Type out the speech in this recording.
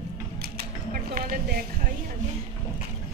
আর তোমাদের দেখাই আগে।